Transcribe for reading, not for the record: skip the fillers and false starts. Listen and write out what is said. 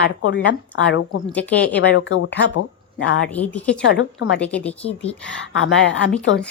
করলাম, আর ও ঘুম থেকে এবার ওকে উঠাবো। আর এইদিকে চলো তোমাদেরকে দেখিয়ে দিই আমি কোন।